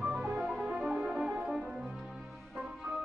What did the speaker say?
(no speech)